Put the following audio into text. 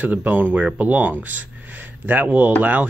To the bone where it belongs. That will allow